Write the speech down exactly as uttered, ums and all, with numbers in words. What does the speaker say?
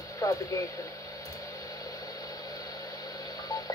Propagation.